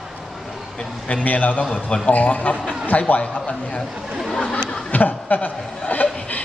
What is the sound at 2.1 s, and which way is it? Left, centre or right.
Speech, left.